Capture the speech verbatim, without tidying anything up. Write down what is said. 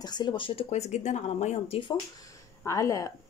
تغسلي بشرتك كويس جدا على مية نظيفة، على.